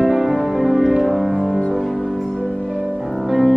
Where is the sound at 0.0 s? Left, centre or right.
Centre.